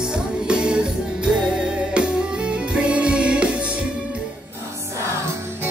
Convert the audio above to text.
Yüzünde benim içimde.